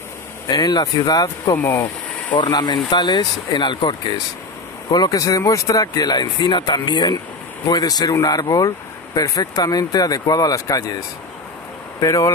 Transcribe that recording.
en la ciudad como ornamentales en alcorques, con lo que se demuestra que la encina también puede ser un árbol perfectamente adecuado a las calles. Pero